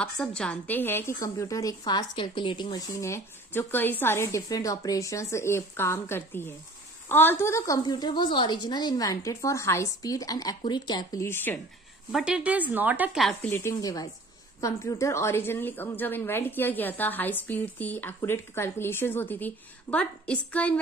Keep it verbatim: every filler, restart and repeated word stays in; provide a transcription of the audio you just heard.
आप सब जानते हैं कि कंप्यूटर एक fast calculating machine है जो कई सारे डिफरेंट ऑपरेशंस काम करती है। Although the computer was originally invented for high speed and accurate calculation, but it is not a calculating device. Computer originally जब इन्वेंट किया गया था, हाई स्पीड थी, एक्यूरेट कैलकुलेशंस होती थी, बट इसका।